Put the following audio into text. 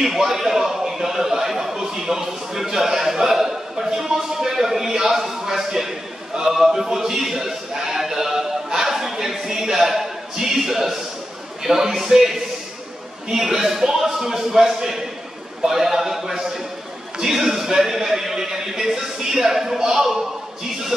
Worried about eternal life. Of course, he knows the scripture as well. But he wants to kind of really ask this question before Jesus. And as you can see that Jesus, he says, he responds to his question by another question. Jesus is very, very unique, and you can just see that throughout Jesus.